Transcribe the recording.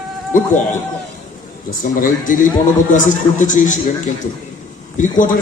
Good ball. Just number 8 Dilip অনবদ্য assist করতে চেয়েছিলেন, কিন্তু প্রি কোয়ার্টার।